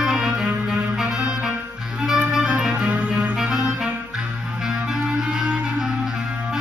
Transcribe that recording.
(no speech)